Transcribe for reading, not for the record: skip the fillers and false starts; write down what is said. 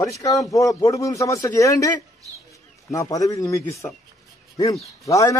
పరిష్కారం పోడు భూమి సమస్య చేయండి, నా పదవి మీకు ఇస్తాం. మేము రాయన.